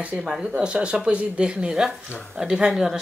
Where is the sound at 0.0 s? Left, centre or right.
Right.